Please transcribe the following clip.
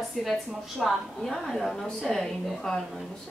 Si recimo šla na Ja, na vse, in nohalno in vse.